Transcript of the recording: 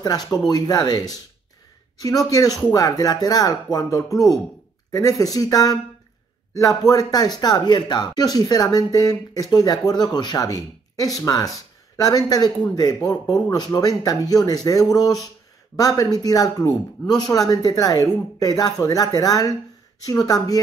Nuestras comodidades. Si no quieres jugar de lateral cuando el club te necesita, la puerta está abierta. Yo sinceramente estoy de acuerdo con Xavi. Es más, la venta de Koundé por unos 90 millones de euros va a permitir al club no solamente traer un pedazo de lateral, sino también